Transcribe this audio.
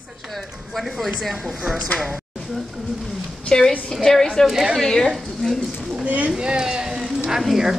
Such a wonderful example for us all. Jerry's over here. Lynn? I'm here.